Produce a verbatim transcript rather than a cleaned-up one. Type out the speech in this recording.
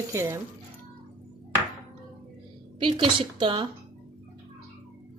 Dökelim. Bir kaşık da.